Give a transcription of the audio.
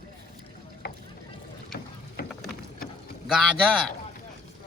ગાજર.